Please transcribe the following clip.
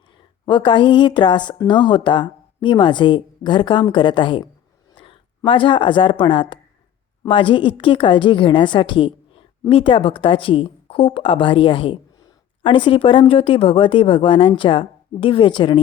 व काहीही त्रास न होता मी माझे घरकाम करत आहे. माझ्या आजारपणात माझी इतकी काळजी घेण्यासाठी मी त्या भक्ताची खूप आभारी आहे आणि श्री परमज्योती भगवती भगवानांच्या दिव्यचरणी.